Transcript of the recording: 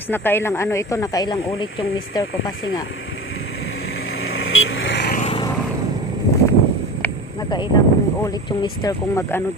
Nakailang ano ito, nakailang ulit yung mister ko kasi nga. Nakailang ulit yung mister kong mag-ano.